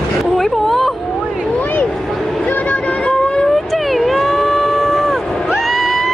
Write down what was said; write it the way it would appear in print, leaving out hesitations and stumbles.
โอ้ยโบ อุ้ย ดูดูดู โอ้ยเจ๋งอ่ะ